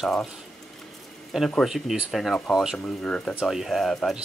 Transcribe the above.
Off. And of course you can use fingernail polish remover if that's all you have. I just